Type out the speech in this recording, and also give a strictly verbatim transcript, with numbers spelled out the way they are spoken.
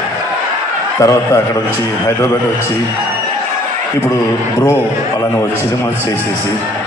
తర్వాత అక్కడ వచ్చి హైదరాబాద్ వచ్చి ఇప్పుడు బ్రో అలానే ఒక సినిమా చేసేసి.